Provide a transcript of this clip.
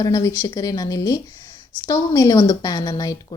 ಬರೋಣ ವೀಕ್ಷಕರೇ. ನಾನಿಲ್ಲಿ ಸ್ಟವ್ ಮೇಲೆ ಒಂದು ಪ್ಯಾನನ್ನು ಇಟ್ಕೊಂಡು.